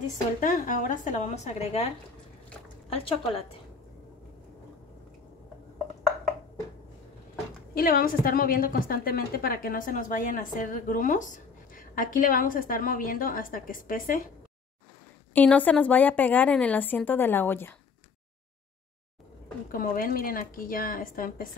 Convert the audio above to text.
Disuelta, ahora se la vamos a agregar al chocolate. Y le vamos a estar moviendo constantemente para que no se nos vayan a hacer grumos. Aquí le vamos a estar moviendo hasta que espese y no se nos vaya a pegar en el asiento de la olla. Y como ven, miren, aquí ya está empezando.